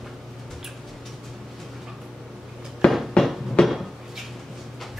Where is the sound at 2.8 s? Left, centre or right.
Left.